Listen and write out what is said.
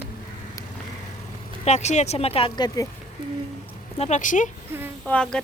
প্রাক্ষী যাচ্ছে আমাকে আজ্ঞাতে না প্রাক্ষী? ও আজ্ঞা।